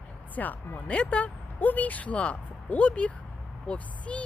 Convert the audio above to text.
Ця монета увійшла в обіг по всій.